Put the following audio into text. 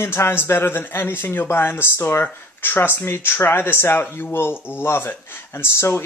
Times better than anything you'll buy in the store. Trust me, try this out. You will love it. And so